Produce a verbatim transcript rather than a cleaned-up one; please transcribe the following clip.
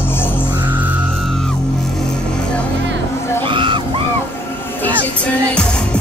D J turn it up.